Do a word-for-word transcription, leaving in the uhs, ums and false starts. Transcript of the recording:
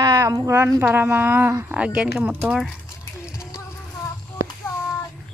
Amuran para maagyan ka motor.